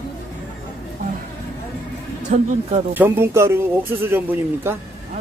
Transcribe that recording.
전분가루. 전분가루, 옥수수 전분입니까?